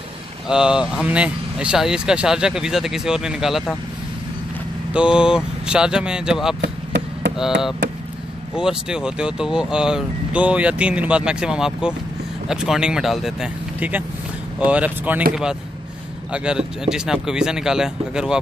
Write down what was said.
हमने इसका शारजा का वीज़ा तो किसी और ने निकाला था। तो शारजा में जब आप ओवर स्टे होते हो तो वो 2 या 3 दिन बाद मैक्सिमम आपको एब्सकॉन्डिंग में डाल देते हैं, ठीक है। और एब्सकॉन्डिंग के बाद अगर जिसने आपका वीज़ा निकाला है, अगर वो।